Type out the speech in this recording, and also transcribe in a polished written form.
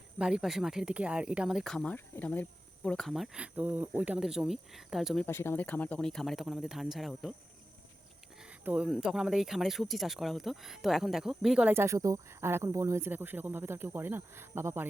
বাড়ির পাশে মাঠের দিকে। আর এটা আমাদের খামার, এটা আমাদের পুরো খামার। তো ওইটা আমাদের জমি, তার জমির পাশে এটা আমাদের খামার। তখন এই খামারে তখন আমাদের ধান ঝাড়া হতো। তো তখন আমাদের এই খামারে সবজি চাষ করা হতো। তো এখন দেখো বিড়ি কলাই চাষ হতো, আর এখন বন হয়েছে দেখো, সেরকমভাবে তো আর কেউ করে না, বাবা পারে।